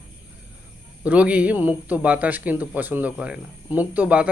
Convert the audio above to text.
রোগী মুক্ত বাতাস কিন্তু পছন্দ করে না। মুক্ত বাতাস।